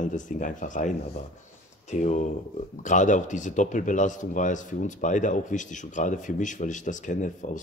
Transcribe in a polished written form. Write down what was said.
Das Ding einfach rein, aber Theo, gerade auch diese Doppelbelastung war es für uns beide auch wichtig und gerade für mich, weil ich das kenne aus